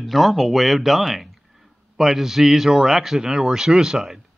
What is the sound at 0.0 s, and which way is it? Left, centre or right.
Speech, centre.